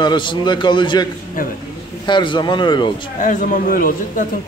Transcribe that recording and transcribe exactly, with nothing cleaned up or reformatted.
Arasında kalacak. Evet. Her zaman öyle olacak. Her zaman böyle olacak. Zaten.